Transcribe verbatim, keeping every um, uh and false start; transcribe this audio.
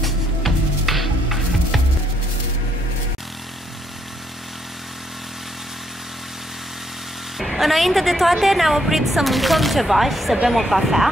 Înainte de toate ne-am oprit să mâncăm ceva și să bem o cafea.